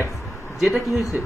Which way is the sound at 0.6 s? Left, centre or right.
Centre.